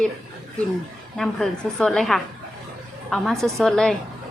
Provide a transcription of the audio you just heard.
กินน้ำผึ้งสดๆเลยค่ะ เอามาสดๆเลย